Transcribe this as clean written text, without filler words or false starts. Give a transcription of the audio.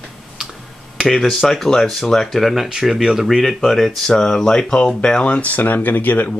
Okay, the cycle I've selected, I'm not sure you'll be able to read it, but it's LiPo balance, and I'm going to give it